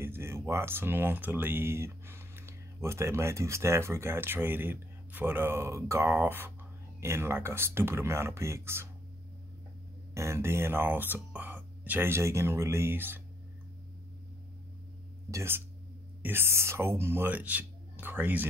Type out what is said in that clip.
Watson wants to leave. What's that? Matthew Stafford got traded for the Goff in like a stupid amount of picks. And then also JJ getting released. Just, it's so much crazy.